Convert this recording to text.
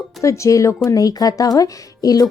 તો જે લોકો નહીં ખાતા હોય એ લોકો.